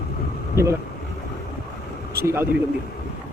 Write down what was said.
हे बघा, श्री गावदेवी मंदिर.